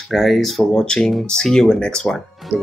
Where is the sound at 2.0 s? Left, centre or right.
Centre.